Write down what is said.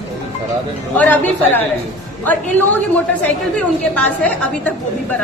और अभी फरार है और इन लोगों की मोटरसाइकिल भी उनके पास है, अभी तक वो भी बरामद।